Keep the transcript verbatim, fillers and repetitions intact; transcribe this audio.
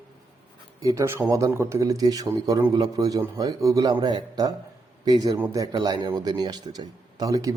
এটা সমাধান করতে গেলে যে সমীকরণগুলো প্রয়োজন হয়, ওইগুলো আমরা একটা পেজের মধ্যে, একটা লাইনের মধ্যে নিয়ে আসতে চাই। তাহলে কি?